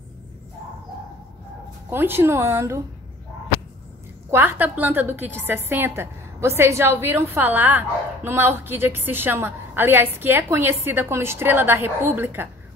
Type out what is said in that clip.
Continuando, quarta planta do kit 60, vocês já ouviram falar numa orquídea que se chama, aliás, que é conhecida como Estrela da República?